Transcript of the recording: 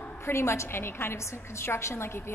Pretty much any kind of construction, like if you